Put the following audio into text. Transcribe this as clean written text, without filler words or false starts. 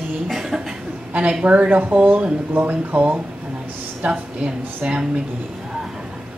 And I buried a hole in the glowing coal, and I stuffed in Sam McGee.